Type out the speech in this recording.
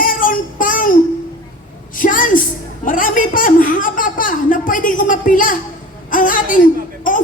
Meron pang chance, marami pa, mahaba pa na pwedeng umapila ang ating.